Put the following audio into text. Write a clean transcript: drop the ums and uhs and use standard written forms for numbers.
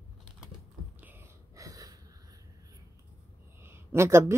なんか。